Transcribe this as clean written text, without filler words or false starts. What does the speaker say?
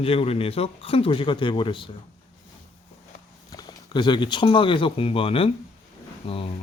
전쟁으로 인해서 큰 도시가 되어버렸어요. 그래서 여기 천막에서 공부하는